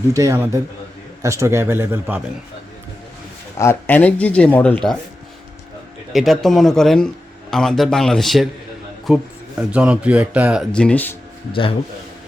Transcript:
দুইটাই আমাদের স্টকে অ্যাভেলেবেল পাবেন। আর এনার্জি যে মডেলটা, এটা তো মনে করেন আমাদের বাংলাদেশের খুব জনপ্রিয় একটা জিনিস। যাই হোক।